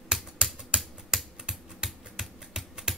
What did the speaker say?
(no speech)